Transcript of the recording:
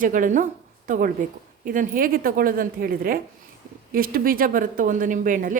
ಬೀಜಗಳನ್ನು ತಗೊಳ್ಬೇಕು. ಇದನ್ನು ಹೇಗೆ ತಗೊಳ್ಳೋದಂತ ಹೇಳಿದರೆ, ಎಷ್ಟು ಬೀಜ ಬರುತ್ತೋ ಒಂದು ನಿಂಬೆಹಣ್ಣಲ್ಲಿ.